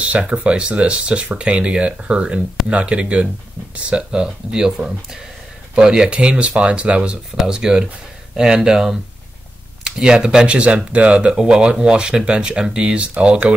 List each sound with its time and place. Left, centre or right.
0.3 s speech: right
7.3 s speech: centre